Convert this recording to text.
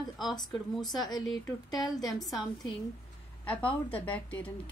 Asked Musa Ali to tell them something about the Bactrian.